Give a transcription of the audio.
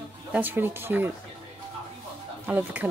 That's really cute. I love the colour.